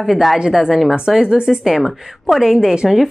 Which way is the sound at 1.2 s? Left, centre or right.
Right.